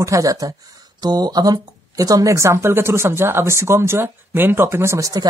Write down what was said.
उठाया जाता है। तो अब हम ये तो हमने एग्जाम्पल के थ्रू समझा, अब इसी को हम जो है मेन टॉपिक में समझते हैं।